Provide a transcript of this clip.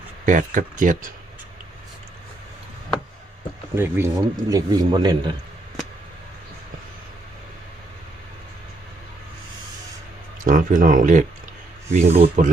8 กับ 7 เลขวิ่งผมเลขวิ่งบ่เน้นเลย เนาะพี่น้องเลข วิ่งรูดบน